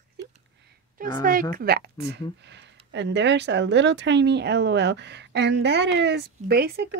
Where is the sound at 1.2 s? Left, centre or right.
Right.